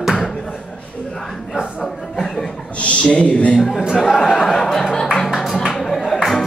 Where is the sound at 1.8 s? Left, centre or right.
Centre.